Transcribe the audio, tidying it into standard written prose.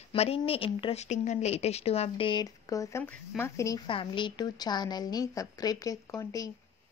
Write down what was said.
మరిన్ని interesting and latest updates కోసం మా సినీ ఫ్యామిలీ 2 ఛానల్ని సబ్స్క్రైబ్ చేసుకోండి.